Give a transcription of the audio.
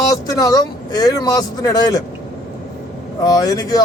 മാസത്തിനകം 7 മാസത്തിനിടയിൽ എനിക്ക്.